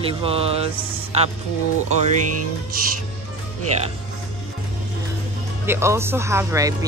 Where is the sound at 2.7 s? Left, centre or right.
Right.